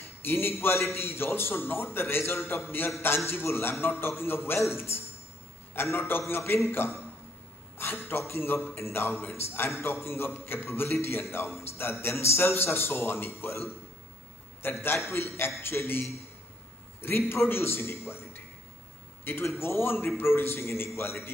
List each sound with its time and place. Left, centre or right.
0.0 s a man's voice: left
8.2 s a man's voice: left
14.6 s a man's voice: left
15.0 s a man's voice: left
19.3 s a man's voice: left